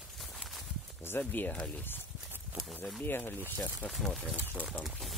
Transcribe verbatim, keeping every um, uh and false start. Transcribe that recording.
Забегались. Забегали. Сейчас посмотрим, что там.